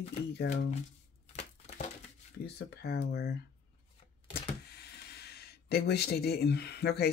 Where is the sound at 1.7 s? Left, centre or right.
Left.